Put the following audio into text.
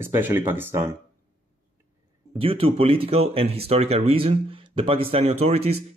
Especially Pakistan. Due to political and historical reasons, the Pakistani authorities